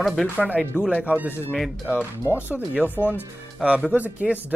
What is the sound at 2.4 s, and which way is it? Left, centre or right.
Speech, right.